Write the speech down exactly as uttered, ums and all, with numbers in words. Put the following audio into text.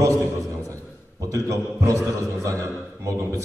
Prostych rozwiązań, bo tylko proste rozwiązania mogą być.